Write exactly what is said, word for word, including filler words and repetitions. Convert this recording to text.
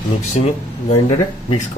Mixing গ্রাইন্ডারে mix.